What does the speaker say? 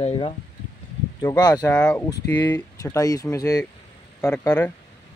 जाएगा। जो घास है उसकी छटाई इसमें से कर कर।